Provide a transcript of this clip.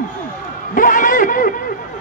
2 menit.